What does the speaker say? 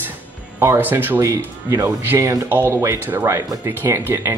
Are essentially, you know, jammed all the way to the right, like they can't get